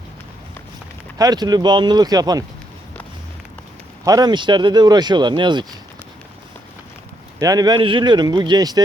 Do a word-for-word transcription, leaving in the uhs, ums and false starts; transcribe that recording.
Her türlü bağımlılık yapan haram işlerde de uğraşıyorlar ne yazık ki. Yani ben üzülüyorum bu gençler.